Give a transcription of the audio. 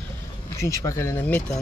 Uchinchi поколение metan.